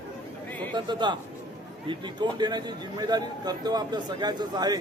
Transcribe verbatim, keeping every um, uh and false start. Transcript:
स्वतंत्रता ही टिकवून देण्याची जिम्मेदारी, कर्तव्य आपल्या सगळ्याचंच आहे.